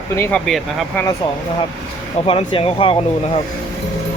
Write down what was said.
ตัวนี้ขับเบสนะครับข้างละ2นะครับเราฟังน้ำเสียงคร่าวๆกันดูนะครับ